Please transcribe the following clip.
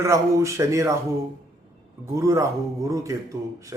Rahu, Shani Rahu, Guru Rahu, Guru Ketu.